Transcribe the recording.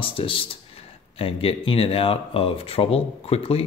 Fastest and get in and out of trouble quickly.